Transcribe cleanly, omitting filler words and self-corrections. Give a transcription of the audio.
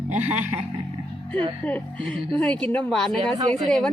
ให้กินน้ำหวานนะคะ เสียงสิได้